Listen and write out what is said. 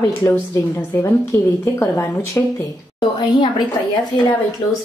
Weight loss ડ્રિંકનું સેવન કેવી રીતે કરવાનું છે તે. તો અહીં આપણે તૈયાર થયેલા વેઇટ લોસ